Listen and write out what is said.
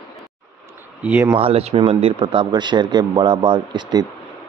ये महालक्ष्मी मंदिर प्रतापगढ़ शहर के बड़ा बाग स्थित।